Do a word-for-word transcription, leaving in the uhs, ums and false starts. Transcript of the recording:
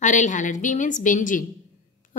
Aryl halide. B means benzene.